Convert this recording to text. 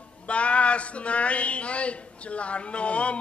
Bas naik. Naik. Celana.